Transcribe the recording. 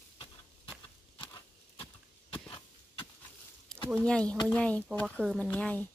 ໂຫໃຫຍ່ ໂຫໃຫຍ່ ເພາະວ່າເຄືມັນໃຫຍ່.